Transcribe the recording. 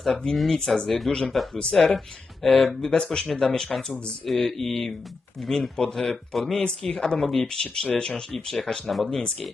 Winnica z dużym P plus R, bezpośrednio dla mieszkańców i gmin podmiejskich, aby mogli się przesiąść i przejechać na Modlińskiej.